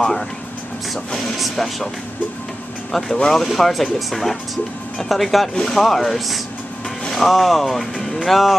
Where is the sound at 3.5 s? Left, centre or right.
Centre.